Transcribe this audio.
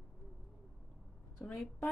そのいっぱ